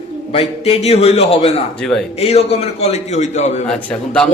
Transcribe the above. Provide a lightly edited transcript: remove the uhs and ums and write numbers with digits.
ভাই টেডি হইলে হবে না। জি ভাই। এই রকমের কোয়ালিটি হইতে হবে ভাই। আচ্ছা, এখন দাম।